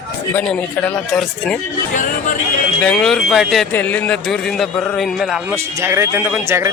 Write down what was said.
ಬನ್ನಿ, ನಾನು ಈ ಕಡೆ ಎಲ್ಲ ತೋರಿಸ್ತೀನಿ. ಬೆಂಗಳೂರು ಪಾರ್ಟಿ ಐತೆ. ಎಲ್ಲಿಂದ ದೂರದಿಂದ ಬರೋರು ಇನ್ಮೇಲೆ ಆಲ್ಮೋಸ್ಟ್ ಜಾಗ್ರತೆಯಿಂದ ಬಂದು. ಜಾಗ್ರತೆ.